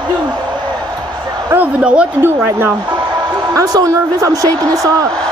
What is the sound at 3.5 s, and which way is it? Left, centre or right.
A woman's voice, right.